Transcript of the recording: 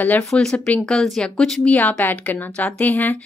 Colourful sprinkles या कुछ भी आप ऐड करना चाहते हैं।